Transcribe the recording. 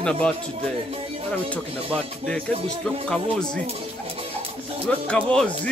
About today? What are we talking about today? Kegusi tuwe ku kaboozi. Tuwe ku kaboozi.